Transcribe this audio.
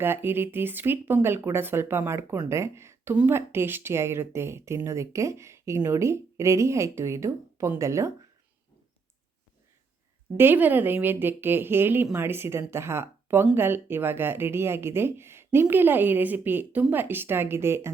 ಈ ರೀತಿ ಸ್ವೀಟ್ ಪೊಂಗಲ್ ಕೂಡ ಸ್ವಲ್ಪ ಮಾಡಿಕೊಂಡ್ರೆ ತುಂಬ ಟೇಸ್ಟಿಯಾಗಿರುತ್ತೆ ತಿನ್ನೋದಕ್ಕೆ. ಈಗ ನೋಡಿ, ರೆಡಿ ಆಯಿತು ಇದು ಪೊಂಗಲ್ಲು. ದೇವರ ನೈವೇದ್ಯಕ್ಕೆ ಹೇಳಿ ಮಾಡಿಸಿದಂತಹ ಪೊಂಗಲ್ ಇವಾಗ ರೆಡಿಯಾಗಿದೆ. ನಿಮಗೆಲ್ಲ ಈ ರೆಸಿಪಿ ತುಂಬ ಇಷ್ಟ ಆಗಿದೆ.